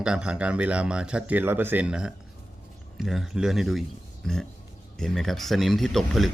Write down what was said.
การผ่านการเวลามาชัดเจน100%นะฮะ เดี๋ยวเลื่อนให้ดูอีกนะฮะเห็นไหมครับ สนิมที่ตกผลึก